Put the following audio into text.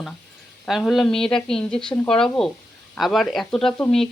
না। তাই আমি ভাবলাম মেয়েটাকে ইঞ্জেকশন করাবো, আবার এতটা তো মেয়েকে।